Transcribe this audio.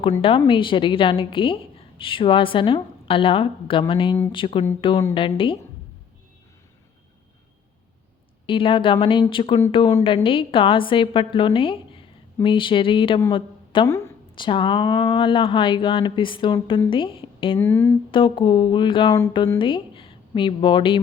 మీ శరీరానికి శ్వాసను అలా గమనించుకుంటూ ఉండండి. ఇలా గమనించుకుంటూ ఉండండి. కాసేపట్లోనే మీ శరీరం మొత్తం చాలా హాయిగా అనిపిస్తూ ఉంటుంది. ఎంతో కూల్గా ఉంటుంది మీ బాడీ.